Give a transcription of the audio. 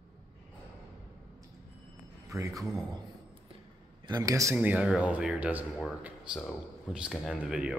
Pretty cool. And I'm guessing the other elevator doesn't work, so we're just gonna end the video.